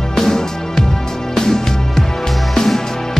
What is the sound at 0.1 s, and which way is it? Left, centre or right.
Music, centre.